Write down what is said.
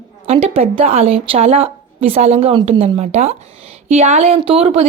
అంటే పెద్ద ఆలయం, చాలా విశాలంగా ఉంటుందన్నమాట. ఈ ఆలయం తూర్పు.